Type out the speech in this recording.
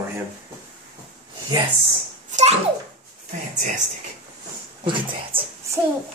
Him. Yes. Fantastic. Look at that.